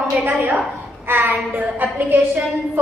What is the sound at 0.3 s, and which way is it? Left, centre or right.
A woman's voice, right.